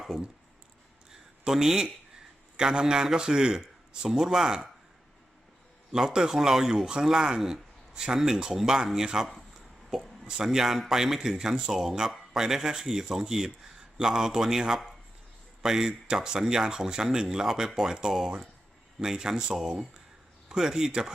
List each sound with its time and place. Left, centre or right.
1.1 s a sound: centre
2.6 s speech: centre
5.9 s speech: centre
9.9 s a sound: centre
10.2 s speech: centre
15.6 s speech: centre